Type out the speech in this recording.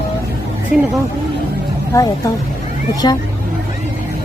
Sino ba? Ah, ito. Ito siya.